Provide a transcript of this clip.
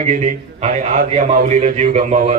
गेली आणि आज या माऊलीला जीव गमवावा.